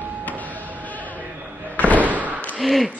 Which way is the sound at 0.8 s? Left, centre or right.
Left.